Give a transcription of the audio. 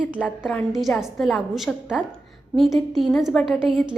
घेतलात तर अंडी जास्त लागू शकतात. मी इथे 3च बटाटे घेतले.